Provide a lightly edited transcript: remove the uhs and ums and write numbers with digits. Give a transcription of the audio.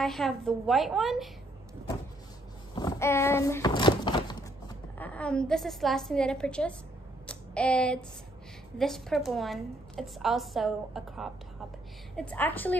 I have the white one, and this is the last thing that I purchased. It's this purple one. It's also a crop top. It's actually